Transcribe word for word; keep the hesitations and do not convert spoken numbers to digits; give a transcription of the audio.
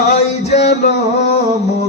যেন।